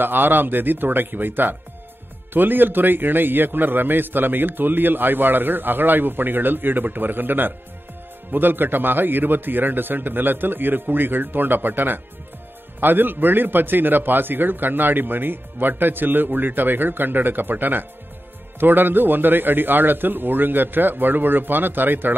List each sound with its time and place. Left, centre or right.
0.0 s a man's voice: right